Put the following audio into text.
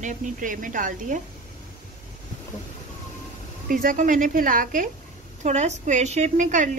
मैंने अपनी ट्रे में डाल दिया। पिज़्ज़ा को मैंने फैला के थोड़ा स्क्वायर शेप में कर लिया।